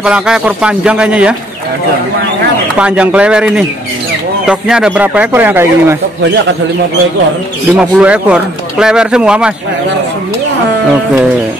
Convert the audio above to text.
Palangka ekor panjang kayaknya ya. Panjang klewer ini. Stoknya ada berapa ekor yang kayak gini, Mas? Stok banyak, ada 50 ekor. 50 ekor. Klewer semua, Mas? Klewer semua. Oke.